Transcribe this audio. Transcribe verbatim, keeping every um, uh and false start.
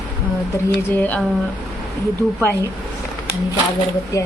तर हे जे हे धूप आहे आणि इथं अगरबत्ती आहे.